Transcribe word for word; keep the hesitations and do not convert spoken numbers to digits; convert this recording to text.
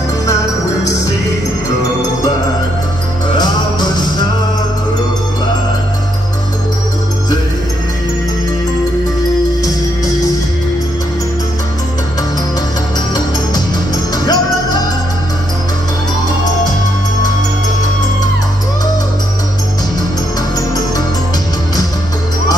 That we've seen the back of another black day. Y'all ready?